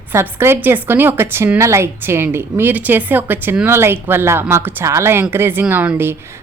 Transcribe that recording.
Subscribe చేసుకొని ఒక చిన్న లైక్ చేయండి. మీరు చేసే ఒక చిన్న లైక్ వల్ల మాకు చాలా ఎంకరేజింగ్గా ఉండి.